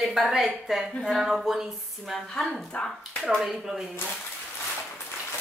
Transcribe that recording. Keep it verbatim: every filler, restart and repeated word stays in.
Le barrette mm-hmm. erano buonissime. Hanuta. Però le riproveremo.